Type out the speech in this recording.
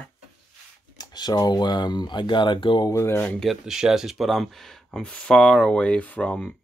So I gotta go over there and get the chassis, but I'm far away from